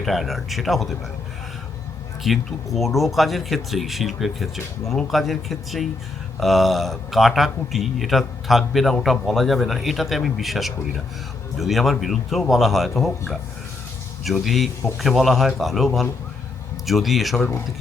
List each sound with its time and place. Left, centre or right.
0.0 s a man's voice: centre
2.3 s a man's voice: centre